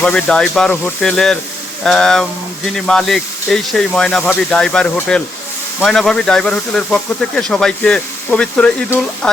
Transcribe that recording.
ভাবি ড্রাইভার হোটেলের যিনি মালিক, এই সেই ময়না ভাবি ড্রাইভার হোটেল। ময়না ভাবি ড্রাইভার হোটেলের পক্ষ থেকে সবাইকে পবিত্র ঈদুল।